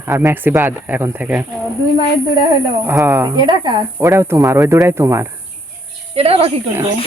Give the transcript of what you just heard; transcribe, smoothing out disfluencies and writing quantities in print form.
আর maxi বাদ এখন থেকে। দুই মায়ের দুটা হলো। হ্যাঁ। এটা কার? ওটাও তোমার, ওই দুটাই তোমার। এটা বাকি করবো।